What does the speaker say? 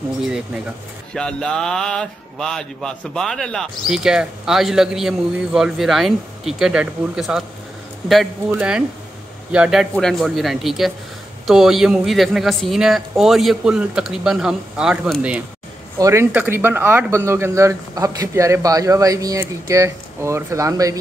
Movie देखने का। वाह जी वाह, सुभान अल्लाह। ठीक है, आज लग रही है मूवी वॉल्वराइन, ठीक है, डेडपूल के साथ, डेडपूल एंड वॉल्वराइन, ठीक है। तो ये मूवी देखने का सीन है और ये कुल तकरीबन हम 8 बंदे हैं और इन तकरीबन 8 बंदों के अंदर आपके प्यारे बाजवा भाई भी हैं, ठीक है, और फैज़ान भाई भी।